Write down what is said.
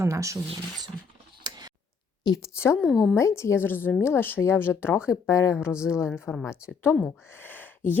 Нашу вулицю. І в цьому моменті я зрозуміла, що я вже трохи перегрузила інформацію. Тому я